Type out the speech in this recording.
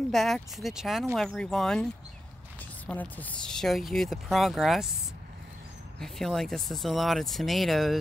Back to the channel, everyone. Just wanted to show you the progress. I feel like this is a lot of tomatoes.